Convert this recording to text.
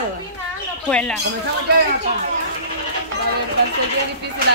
Juela. Comenzamos ya. Va a ser bien difícil.